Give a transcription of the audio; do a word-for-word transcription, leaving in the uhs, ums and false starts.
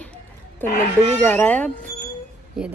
तो लड्डू भी जा रहा है अब। ये।